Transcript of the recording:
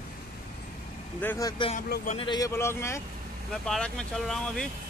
देख सकते हैं आप लोग, बने रहिए ब्लॉग में। मैं पार्क में चल रहा हूँ अभी।